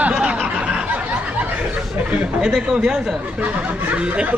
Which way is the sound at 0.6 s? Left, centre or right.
Right.